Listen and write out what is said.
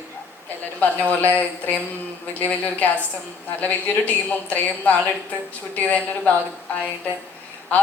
എല്ലാവരും പറഞ്ഞ പോലെ ഇത്രയും വലിയ വലിയൊരു കാസ്റ്റും നല്ല വലിയൊരു ടീമും ഇത്രയും നാളെടുത്ത് ഷൂട്ട് ചെയ്തതിന്റെ ഒരു ഭാഗം ആയതിന്റെ ആ.